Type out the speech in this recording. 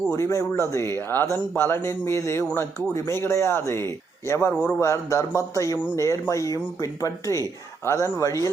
உரிமை உள்ளது. அதன் பலனின் மீது உனக்கு உரிமை கிடையாது. எவர் ஒருவர் தர்மத்தையும் நேர்மையையும் பின்பற்றி அதன் வழியில்